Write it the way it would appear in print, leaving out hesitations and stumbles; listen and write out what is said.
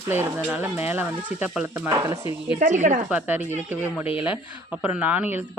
இருந்ததுனால மேலே வந்து சீத்தாப்பழத்தை மரத்தில் சிக்கிக்கிடுச்சு. இழுத்து பார்த்தாரு, இழுக்கவே முடியலை. அப்புறம் நானும் இழுத்து.